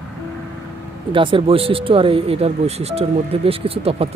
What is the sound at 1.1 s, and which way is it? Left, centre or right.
Speech, right.